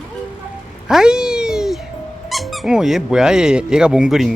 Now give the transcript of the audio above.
아이. 어머, 얘 뭐야? 얘가 몽글인가?